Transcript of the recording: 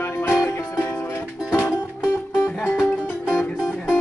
Money that gives some of these away? Yeah. I guess, yeah.